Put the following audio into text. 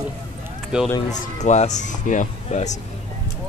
Buildings, glass, you know, glass.